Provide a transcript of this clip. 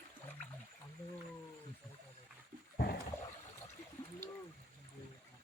Hello.